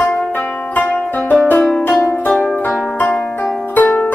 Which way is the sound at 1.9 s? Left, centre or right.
Centre.